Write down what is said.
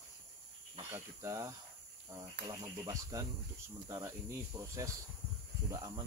Maka kita telah membebaskan untuk sementara ini proses sudah aman.